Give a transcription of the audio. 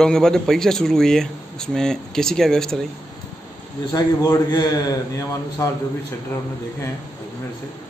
के बाद जो परीक्षा शुरू हुई है उसमें कैसी क्या व्यवस्था रही? जैसा कि बोर्ड के नियमानुसार जो भी सेंटर हमने देखे हैं अजमेर से।